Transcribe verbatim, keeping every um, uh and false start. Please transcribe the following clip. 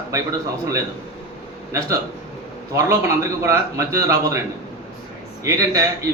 భయపడాల్సిన అవసరం లేదు. నెక్స్ట్ త్వరలో మనందరికీ కూడా మంచి రాబోతున్నాయండి. ఏంటంటే ఈ.